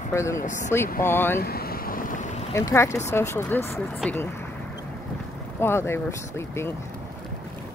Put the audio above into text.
For them to sleep on and practice social distancing while they were sleeping.